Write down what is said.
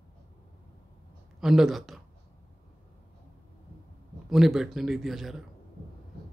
अन्नदाता, उन्हें बैठने नहीं दिया जा रहा।